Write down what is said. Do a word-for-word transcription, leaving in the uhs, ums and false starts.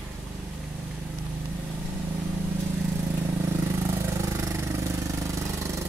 (no speech)